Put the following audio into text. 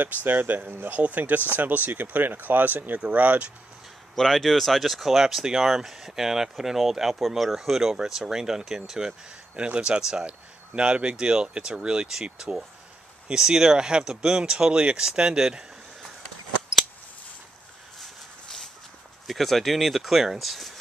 Clips there, and the whole thing disassembles so you can put it in a closet in your garage. What I do is I just collapse the arm and I put an old outboard motor hood over it so rain doesn't get into it, and it lives outside. Not a big deal. It's a really cheap tool. You see there I have the boom totally extended because I do need the clearance.